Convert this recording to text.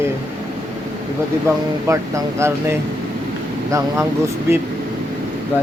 Iba't ibang part ng karne ng Angus beef.